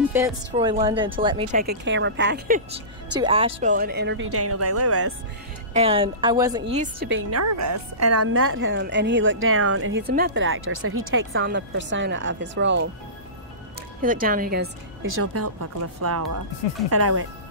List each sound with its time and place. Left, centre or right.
0.0 s a woman's voice: centre; by 5.1 s right
5.7 s a woman's voice: centre
6.6 s a woman's voice: centre
14.0 s a woman's voice: centre